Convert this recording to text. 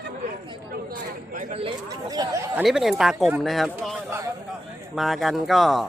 อันนี้เป็นเอ็นตากลมนะครับ มากันก็